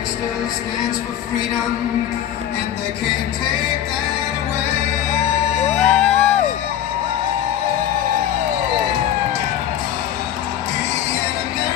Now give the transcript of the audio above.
Still stands for freedom, and they can't take that away.